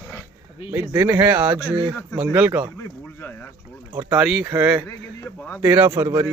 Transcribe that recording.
भाई दिन है आज मंगल का और तारीख है 13 फरवरी।